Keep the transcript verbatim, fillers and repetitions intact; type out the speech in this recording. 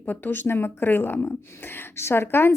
Потужними крилами. Шаркань.